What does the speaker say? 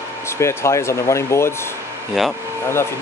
Spare tires on the running boards. Yeah. I don't know if you